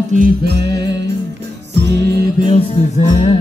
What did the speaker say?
Que vem, se Deus quiser.